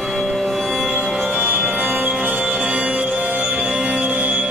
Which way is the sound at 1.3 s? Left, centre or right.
Right.